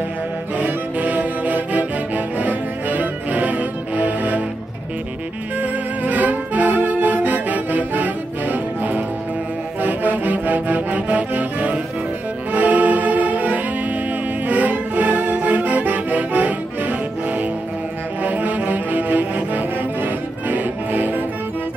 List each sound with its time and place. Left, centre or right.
0.6 s music: right
5.6 s saxophone: right
9.8 s music: right